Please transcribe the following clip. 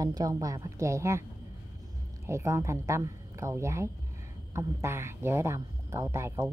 Cho ông bà bắt về ha. Thì con thành tâm cầu giái ông Tà vợ đồng, cậu Tài cậu.